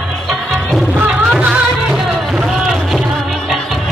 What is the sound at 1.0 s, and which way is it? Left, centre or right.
Music, centre.